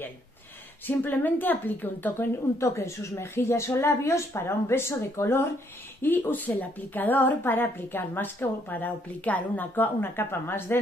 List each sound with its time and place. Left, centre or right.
0.8 s a woman's voice: left
2.6 s a woman's voice: left